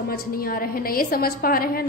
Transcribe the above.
समझ नहीं आ रहे हैं, न ये समझ पा रहे हैं।